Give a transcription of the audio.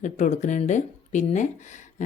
ഇട്ട് കൊടുക്കുന്നുണ്ട്. പിന്നെ